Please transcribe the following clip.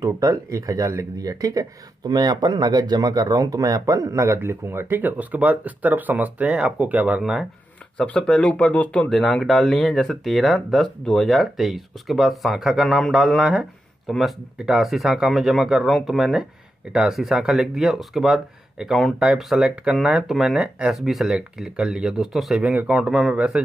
Total 1000 लिख दिया, ठीक है। तो मैं यहाँ पर नगद जमा कर रहा हूँ तो मैं यहाँ पर नगद लिखूंगा, ठीक है। उसके बाद इस तरफ समझते हैं आपको क्या भरना है। सबसे पहले ऊपर दोस्तों दिनांक डालनी है, जैसे 13/10/2023। उसके बाद शाखा का नाम डालना है, तो मैं इटारसी शाखा में जमा कर रहा हूँ तो मैंने इटारसी शाखा लिख दिया। उसके बाद account type select करना है, तो मैंने SB select कर लिया। दोस्तों सेविंग अकाउंट में मैं पैसे